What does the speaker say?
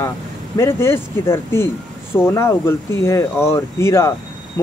मेरे देश की धरती सोना उगलती है और हीरा।